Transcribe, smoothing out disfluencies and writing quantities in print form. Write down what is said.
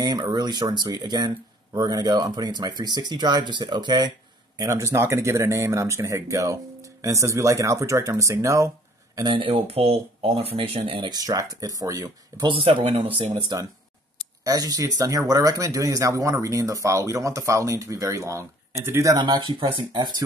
Name, really short and sweet. Again, we're gonna go, I'm putting it to my 360 drive, just hit OK. And I'm just not gonna give it a name, and I'm just gonna hit go. And it says we like an output directory, I'm gonna say no. And then it will pull all the information and extract it for you. It pulls a separate window and will say when it's done. As you see, it's done here. What I recommend doing is now we want to rename the file. We don't want the file name to be very long. And to do that, I'm actually pressing F2.